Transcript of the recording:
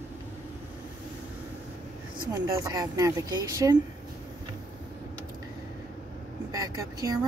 This one does have navigation, backup camera.